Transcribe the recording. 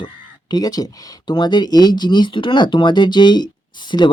ঠিক আছে? তোমাদের এই জিনিস দুটো না, তোমাদের যেই সিলেবাস।